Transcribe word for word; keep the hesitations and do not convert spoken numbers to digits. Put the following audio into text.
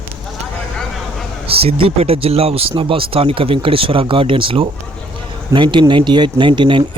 Siddipet జిల్లా హుస్నాబాద్ స్థానిక వెంకటేశ్వర గార్డెన్స్లో nineteen ninety eight ninety nine.